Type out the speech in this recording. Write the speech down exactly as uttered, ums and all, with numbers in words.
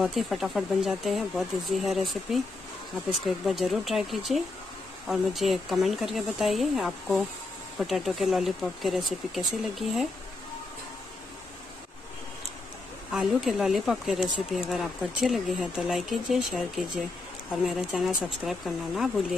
बहुत ही फटाफट बन जाते हैं, बहुत इजी है रेसिपी। आप इसको एक बार ज़रूर ट्राई कीजिए और मुझे कमेंट करके बताइए आपको पोटैटो के लॉलीपॉप की रेसिपी कैसी लगी है। आलू के लॉलीपॉप की रेसिपी अगर आपको अच्छी लगी है तो लाइक कीजिए, शेयर कीजिए और मेरा चैनल सब्सक्राइब करना ना भूलिए।